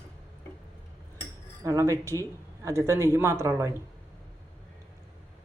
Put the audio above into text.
വെള്ളം വറ്റി ആദ്യത്തെ നെയ്യ് മാത്രമുള്ളൂ ഇനി.